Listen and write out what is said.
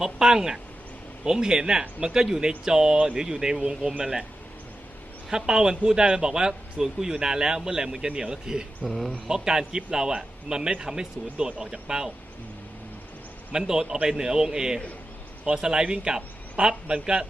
พอปั้งอ่ะ ผมเห็นอ่ะ มันก็อยู่ในจอหรืออยู่ในวงกลมนั่นแหละ ถ้าเป้ามันพูดได้มันบอกว่าศูนย์กูอยู่นานแล้วเมื่อไหร่มึงจะเหนียวสักที เพราะการ give เราอ่ะ มันไม่ทำให้ศูนย์โดดออกจากเป้า มันโดดออกไปเหนือวง A พอสไลด์วิ่งกลับปั๊บมันก็